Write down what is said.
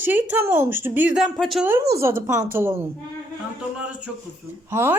Şey tam olmuştu. Birden paçaları mı uzadı pantolonun? Pantolonları çok uzun. Hayır.